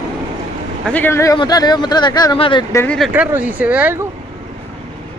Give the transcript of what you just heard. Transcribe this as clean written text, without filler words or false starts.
Así que no les voy a mostrar, les voy a mostrar de acá nomás del vidrio del carro si se ve algo.